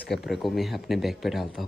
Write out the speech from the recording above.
इस कपड़े को मैं अपने बैग पे डालता हूँ।